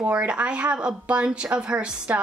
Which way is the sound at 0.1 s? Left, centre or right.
Right.